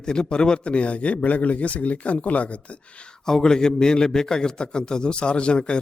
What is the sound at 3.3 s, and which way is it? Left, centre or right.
A man's voice, centre.